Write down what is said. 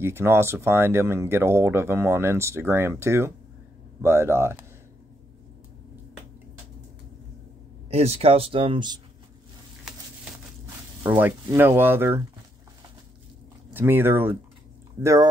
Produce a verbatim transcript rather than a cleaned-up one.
You can also find him and get a hold of him on Instagram too. But uh, his customs are like no other. To me, they're, there